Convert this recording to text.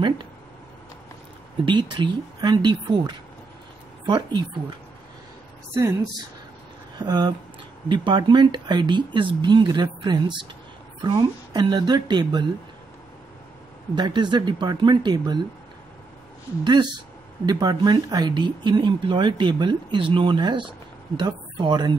D3 and D4 for E4. Since department ID is being referenced from another table, that is the department table, this department ID in employee table is known as the foreign.